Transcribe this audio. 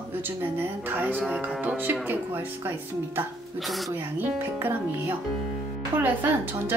요즘에는 다이소에 가도 쉽게 구할 수가 있습니다. 이 정도 양이 100g이에요. 초콜릿은